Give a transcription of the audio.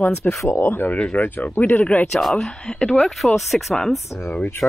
Once before. Yeah, we did a great job. We did a great job. It worked for 6 months. We